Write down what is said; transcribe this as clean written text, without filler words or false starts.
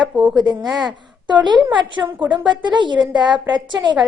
போகுதுங்க. தொழில் மற்றும் குடும்பத்துல இருந்த பிரச்சனைகள்.